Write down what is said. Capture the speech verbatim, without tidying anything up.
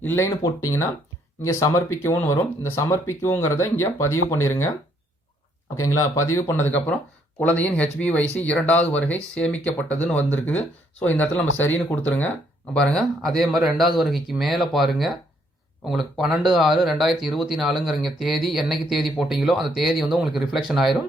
இல்லைன்னு போட்டிங்கன்னா இங்கே சமர்ப்பிக்கவும் வரும். இந்த சமர்ப்பிக்கவுங்கிறத இங்கே பதிவு பண்ணிடுங்க. ஓகேங்களா? பதிவு பண்ணதுக்கப்புறம் குழந்தையின் ஹெச்பிவைசி இரண்டாவது வருகை சேமிக்கப்பட்டதுன்னு வந்திருக்குது. ஸோ இந்த இடத்துல நம்ம சரின்னு கொடுத்துருங்க. பாருங்கள், அதே மாதிரி ரெண்டாவது வருகைக்கு மேலே பாருங்கள், உங்களுக்கு பன்னெண்டு ஆறு ரெண்டாயிரத்தி இருபத்தி நாலுங்கிற தேதி என்னைக்கு தேதி போட்டிங்களோ அந்த தேதி வந்து உங்களுக்கு ரிஃப்ளெக்ஷன் ஆயிரும்.